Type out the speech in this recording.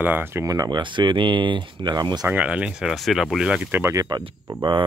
Lah, cuma nak merasa ni dah lama sangat lah ni. Saya rasa dah boleh lah kita bagi.